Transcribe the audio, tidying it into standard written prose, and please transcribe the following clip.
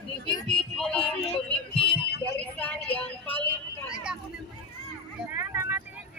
Dipimpin oleh pemimpin barisan yang paling kanan.